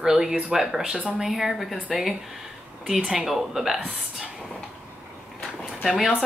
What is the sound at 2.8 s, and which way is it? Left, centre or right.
Speech, centre.